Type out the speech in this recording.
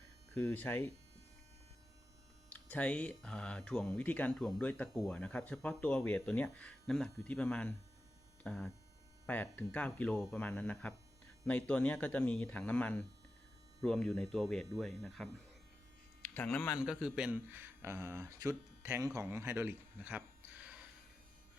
คือใช้ถ่วงวิธีการถ่วงด้วยตะกั่วนะครับ เฉพาะตัว weight ตัวเนี้ยน้ำหนักอยู่ที่ประมาณ8ถึง9กิโลประมาณนั้นนะครับ ในตัวเนี้ยก็จะมีถังน้ำมัน รวมอยู่ในตัว weight ด้วยนะครับ ถังน้ำมันก็คือเป็น ชุดแท้งของไฮดรอลิกนะครับ